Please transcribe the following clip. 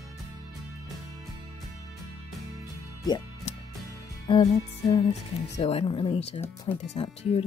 Yeah. That's kind of, so I don't really need to point this out to you.